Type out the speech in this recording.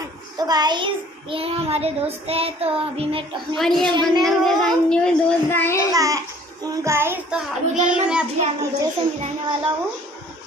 तो गाइस ये हमारे दोस्त हैं। तो अभी मैं अपने और ये बंदर के साथ न्यू दोस्त आए हैं। तो गाइस तो अभी मैं अपने टीचर से मिलाने वाला हूँ।